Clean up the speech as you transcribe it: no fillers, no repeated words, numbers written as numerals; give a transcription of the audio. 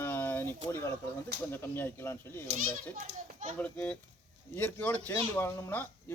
நீ கோழி வளர்க்குறது வந்து கொஞ்சம் கம்மியாக்கிக்கலாம்னு சொல்லி வந்தாச்சு. உங்களுக்கு இயற்கையோடு சேர்ந்து வாழணும்னா.